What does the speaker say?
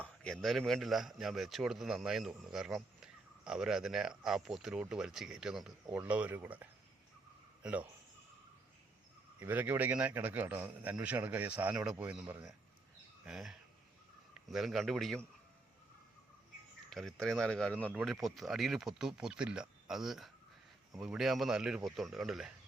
എന്തായാലും വേണ്ടില്ല, ഞാൻ വെച്ച് കൊടുത്ത് നന്നായെന്ന് തോന്നുന്നു. കാരണം അവരതിനെ ആ പൊത്തിലോട്ട് വലിച്ച് കയറ്റുന്നുണ്ട് ഉള്ളവർ കൂടെ. കണ്ടോ, ഇവരൊക്കെ ഇവിടെ ഇങ്ങനെ കിടക്കുക കേട്ടോ, അന്വേഷിച്ച് കിടക്കുക, ഈ സാധനം ഇവിടെ പോയെന്നും പറഞ്ഞ്. എന്തായാലും കണ്ടുപിടിക്കും. കാരണം ഇത്രയും നാല് കാലം ഇവിടെ പൊത്ത്, അടിയിൽ പൊത്തില്ല അത്. അപ്പോൾ ഇവിടെ ആകുമ്പോൾ നല്ലൊരു പൊത്തുണ്ട്, കണ്ടില്ലേ.